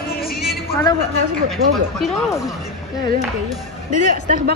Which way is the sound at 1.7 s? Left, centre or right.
Centre.